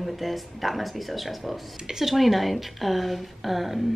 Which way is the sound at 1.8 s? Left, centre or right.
Right.